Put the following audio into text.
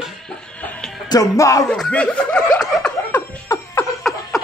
Tomorrow, bitch.